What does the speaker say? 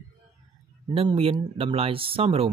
និងមានតម្លៃសមរម្យ។